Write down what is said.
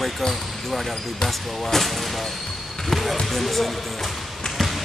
Wake up, do what I got to do basketball-wise, don't worry about academics or anything.